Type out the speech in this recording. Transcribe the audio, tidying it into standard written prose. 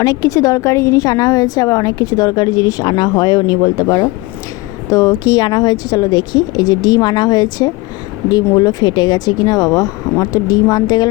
অনেক কিছু দরকারি জিনিস আনা হয়েছে, আবার অনেক কিছু দরকারি জিনিস আনা হয়ও নি বলতে পারো। তো কি আনা হয়েছে চলো দেখি। এই যে ডিম আনা হয়েছে, ডিমগুলো ফেটে গেছে কিনা বাবা, আমার তো ডিম আনতে গেলে।